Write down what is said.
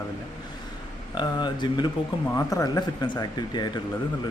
ജിമ്മിൽ പോക്ക് മാത്രമല്ല ഫിറ്റ്നസ് ആക്ടിവിറ്റി ആയിട്ടുള്ളത് എന്നുള്ള.